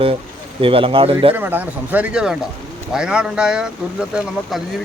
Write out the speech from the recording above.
ഈ വിലങ്ങാടിന്റെ ഒരിക്കലും വേണ്ട, അങ്ങനെ സംസാരിക്കുക വേണ്ട. വയനാടുണ്ടായ ദുരന്തത്തെ നമുക്ക് അതിജീവിക്കാൻ.